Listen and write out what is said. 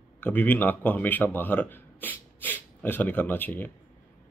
कभी भी नाक को हमेशा बाहर ऐसा नहीं करना चाहिए।